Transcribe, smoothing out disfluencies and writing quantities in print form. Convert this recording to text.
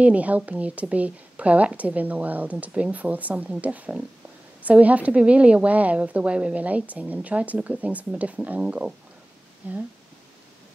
Really helping you to be proactive in the world and to bring forth something different. So we have to be really aware of the way we're relating and try to look at things from a different angle. Yeah.